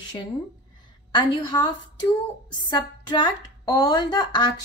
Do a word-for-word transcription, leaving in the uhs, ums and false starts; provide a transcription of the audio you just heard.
And you have to subtract all the actions.